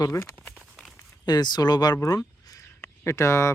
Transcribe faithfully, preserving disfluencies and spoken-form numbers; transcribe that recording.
করবে। এই সোলোবার ব্রুন এটা।